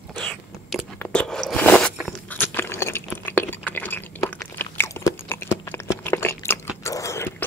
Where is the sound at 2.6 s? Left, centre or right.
Left.